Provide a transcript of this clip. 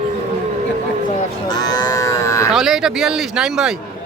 তাহলে এটা 42 নাইম ভাই।